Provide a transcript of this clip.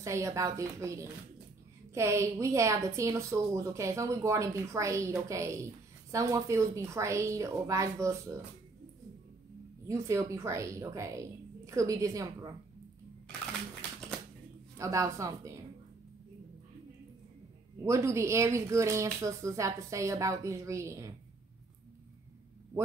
Say about this reading? Okay, we have the Ten of Swords, okay? Someone regarding betrayed, okay? Someone feels betrayed or vice versa. You feel betrayed, okay? It could be this Emperor about something. What do the Aries good ancestors have to say about this reading? What